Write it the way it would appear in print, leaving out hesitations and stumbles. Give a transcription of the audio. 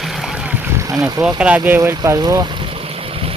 અને છોકરા બે ઓલ જુઓ.